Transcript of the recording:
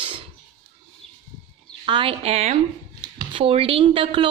I am folding the clothes.